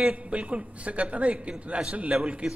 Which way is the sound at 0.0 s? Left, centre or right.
Centre.